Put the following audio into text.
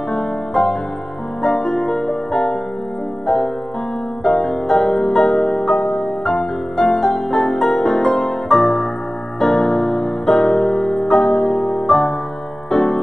(no speech)